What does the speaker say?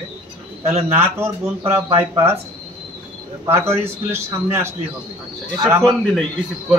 তাহলে নাটোর বনপাড়া বাইপাস পাটোয়ারি স্কুলের সামনে আসলেই হবে। আচ্ছা, এসে ফোন দিলেই রিসিভ।